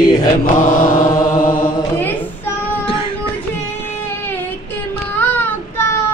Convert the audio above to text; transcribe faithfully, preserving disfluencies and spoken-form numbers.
है माँ। किस्सा मुझे कि माँ का।